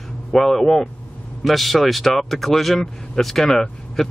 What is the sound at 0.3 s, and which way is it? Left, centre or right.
Speech, centre.